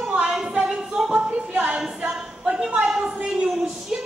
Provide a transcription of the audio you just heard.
Поднимаемся, венцом подкрепляемся. Поднимает настроение у мужчин.